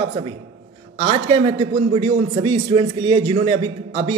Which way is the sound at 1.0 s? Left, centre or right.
Right.